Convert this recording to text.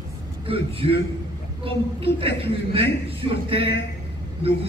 Que Dieu, comme tout être humain sur terre, ne vous